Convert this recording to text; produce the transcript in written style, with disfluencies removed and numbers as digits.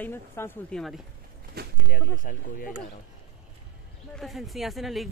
में सांस फूलती है हमारी। अगले साल कोरिया जा रहा हूँ। तो फ्रेंड्स यहाँ से ना लेक।